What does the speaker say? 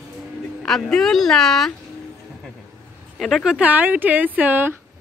আব্দুল্লাহ, এটা কোথায় উঠে এসো?